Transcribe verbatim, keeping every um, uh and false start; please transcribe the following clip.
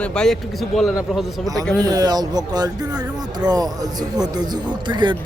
ভাই একটু কিছু বলেন, আপনার হজ সফরটা কেমন হয়েছে? অল্প কয়েকদিন আগে মাত্র যুবক যুবক থেকে।